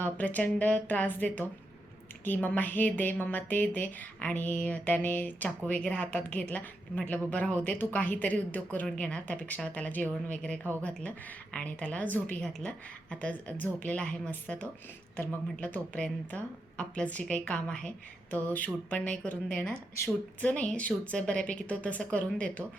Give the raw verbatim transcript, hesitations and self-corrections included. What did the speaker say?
प्रचंड त्रास देतो की मम्मा हे दे, मम्मा ते दे. आणि त्याने चाकू वगैरे हातात घेतला. म्हटलं बाबा राहू दे, तू काहीतरी उद्योग करून घेणार, त्यापेक्षा त्याला जेवण वगैरे खाऊ घातलं आणि त्याला झोपी घातलं. आता झोपलेला आहे मस्त तो. तर मग म्हटलं तोपर्यंत आपलंच जे काही काम आहे तो शूट पण नाही करून देणार. शूटचं नाही, शूटचं बऱ्यापैकी तो तसं करून देतो.